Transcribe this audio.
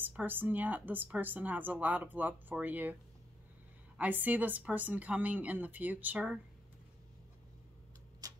Person yet. This person has a lot of love for you. I see this person coming in the future.